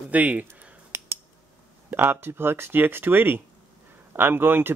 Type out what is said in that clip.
The Optiplex GX280. I'm going to